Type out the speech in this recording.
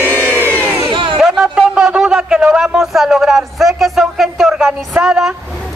Yo no tengo duda que lo vamos a lograr. Sé que son gente organizada.